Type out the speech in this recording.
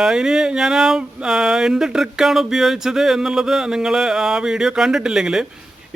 ഇനി ഞാൻ എന്ത് ട്രിക്കാണ് ഉപയോഗിച്ചത് എന്നുള്ളത് നിങ്ങൾ ആ വീഡിയോ കണ്ടിട്ടില്ലെങ്കിൽ